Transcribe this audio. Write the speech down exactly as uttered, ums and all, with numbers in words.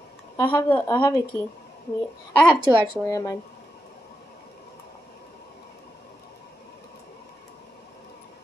I have the I have a key. I have two actually. Never mind.